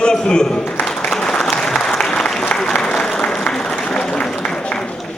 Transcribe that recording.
Sunuyorum.